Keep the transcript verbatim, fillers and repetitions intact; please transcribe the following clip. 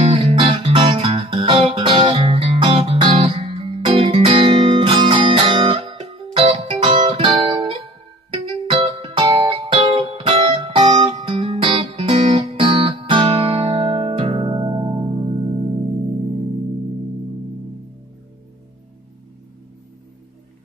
(no speech)